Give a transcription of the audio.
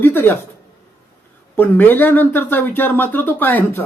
कधीतरी असतो, पण मेल्यानंतरचा विचार मात्र तो कायमचा.